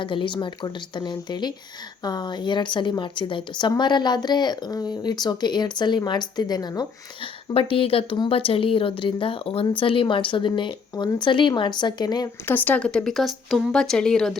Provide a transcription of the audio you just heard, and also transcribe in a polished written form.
ಗಲೀಜು ಮಾಡ್ಕೊಂಡಿರ್ತಾನೆ ಅಂತೇಳಿ ಎರಡು ಸಲ ಮಾಡಿಸಿದ್ದಾಯಿತು. ಸಮ್ಮರಲ್ಲಾದರೆ it's okay, ಎರಡು ಸಲ ಮಾಡಿಸ್ತಿದ್ದೆ ನಾನು. ಬಟ್ ಈಗ ತುಂಬ ಚಳಿ ಇರೋದ್ರಿಂದ ಒಂದ್ಸಲಿ ಮಾಡಿಸೋದನ್ನೇ ಒಂದ್ಸಲಿ ಮಾಡ್ಸೋಕ್ಕೇ ಕಷ್ಟ ಆಗುತ್ತೆ, because ತುಂಬ ಚಳಿ ಇರೋದ್ರಿಂದ.